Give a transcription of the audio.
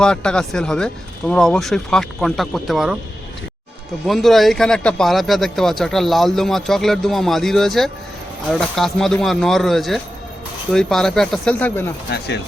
2000 টাকা সেল হবে। তোমরা অবশ্যই ফার্স্ট কন্ট্যাক্ট করতে পারো। তো বন্ধুরা, এইখানে একটা পাড়া পেয়ার দেখতে পাচ্ছ, একটা লাল দুমা চকলেট দুমা মাদি রয়েছে, আর ওটা কাসমা দুমা নর রয়েছে। তো এই পাড়া পেয়ারটা সেল থাকবে না? হ্যাঁ, সেল।